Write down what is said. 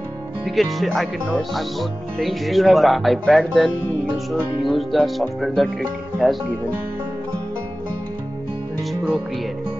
We can say, I cannot, I'm not saying this, If you have but iPad, then you should use the software that it has given. It's Procreate.